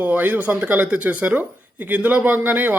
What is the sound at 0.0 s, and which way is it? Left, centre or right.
Speech, right.